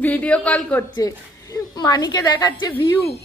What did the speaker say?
Video call করছে, মানিকে দেখাচ্ছে view.